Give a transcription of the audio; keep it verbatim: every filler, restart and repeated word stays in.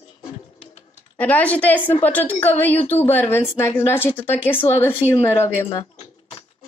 Na razie to jestem początkowy youtuber, więc na razie to takie słabe filmy robimy.